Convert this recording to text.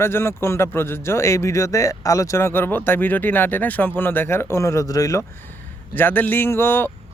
জন্য কোনটা প্রযোজ্য এই ভিডিওতে আলোচনা করব, তাই ভিডিওটি না টেনে সম্পূর্ণ দেখার অনুরোধ রইল। যাদের লিঙ্গ